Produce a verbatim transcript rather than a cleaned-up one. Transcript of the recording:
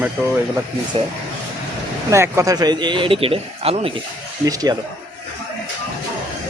Tomato এগুলো কিনছে। মানে এক কথা, এটা কি রে? আলু নাকি? মিষ্টি আলু।